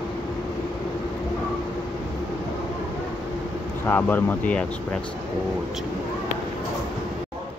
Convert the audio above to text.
Sabarmati express coach.